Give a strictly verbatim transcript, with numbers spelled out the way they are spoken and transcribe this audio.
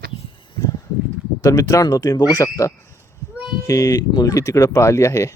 तर मित्रांनो, तुम्ही बघू शकता, ही मुलगी तिकडं पळाली आहे.